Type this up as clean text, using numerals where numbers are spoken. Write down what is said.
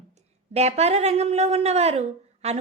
వ్యాపార రంగంలో ఉన్నవారు.